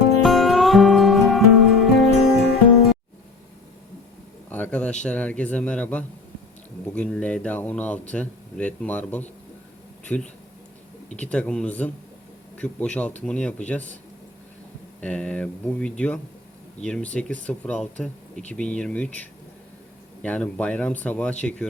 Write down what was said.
Arkadaşlar herkese merhaba. Bugün LDA 16 Red Marble tül iki takımımızın küp boşaltımını yapacağız. Bu video 28.06.2023, yani bayram sabahı çekiyorum.